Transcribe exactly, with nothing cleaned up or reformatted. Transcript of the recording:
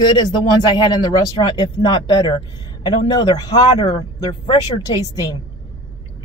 Good as the ones I had in the restaurant, if not better. I don't know, they're hotter, they're fresher tasting.